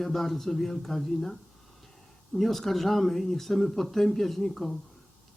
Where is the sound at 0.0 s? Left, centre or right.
Centre.